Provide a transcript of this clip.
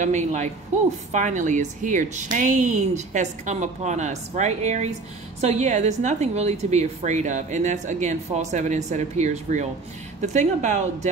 I mean, like, whew, finally is here. Change has come upon us, right, Aries? So yeah, there's nothing really to be afraid of. And that's, again, false evidence that appears real. The thing about